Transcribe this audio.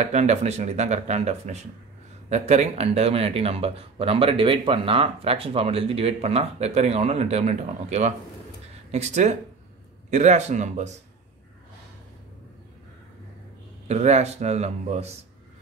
கரெக்டான டெஃபினேஷன் இதுதான் கரெக்டான definition. Recurring and terminating number. ஒரு நம்பரை டிவைட் பண்ணால் ஃப்ராக்ஷன் ஃபார்மேட் எழுதி டிவைட் பண்ணால் ரெக்கரிங் ஆகணும், இல்லை டெர்மினேட் ஆகணும். ஓகேவா? Next irrational numbers. Irrational numbers.